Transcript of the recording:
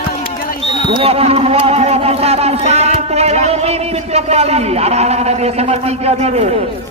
22-21, Santuai memimpin kembali anak-anak dari SMA 3 Bireuen.